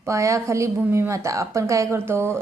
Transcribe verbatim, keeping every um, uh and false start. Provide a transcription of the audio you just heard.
पायाखाली भूमिमाता. आपण काय करतो?